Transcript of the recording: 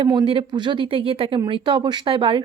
মন্দিরে পুজো দিতে গিয়ে তাকে মৃত অবস্থায় বাড়ি।